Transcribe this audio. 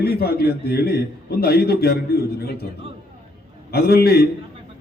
Relief ಆಗಲಿ ಅಂತ ಹೇಳಿ ಒಂದು 5 ಗ್ಯಾರಂಟಿ ಯೋಜನೆಗಳು ತಂದರು. ಅದರಲ್ಲಿ.